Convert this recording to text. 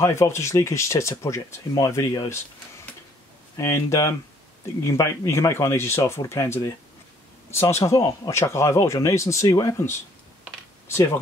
High voltage leakage tester project in my videos, and you can make one of these yourself. All the plans are there. So I thought, oh, I'll chuck a high voltage on these and see what happens. See if I